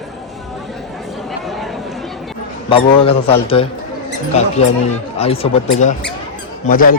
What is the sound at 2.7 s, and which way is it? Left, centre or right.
A man's voice, centre.